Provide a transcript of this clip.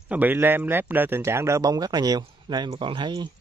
Nó bị lem lép đơ, tình trạng đơ bông rất là nhiều. Đây mà con thấy.